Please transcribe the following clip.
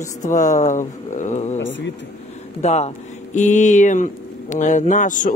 Освіти. Да. И наш.